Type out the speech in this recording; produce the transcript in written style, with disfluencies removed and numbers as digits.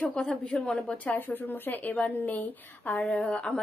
সব কথা ভীষণ মনে পড়ছে। আর শ্বশুরমশাই এবার নেই, আর আমার।